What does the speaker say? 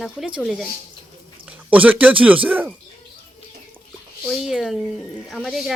খুলে চলে যায়। ও সে কে ছিল সে? ওই আমাদের।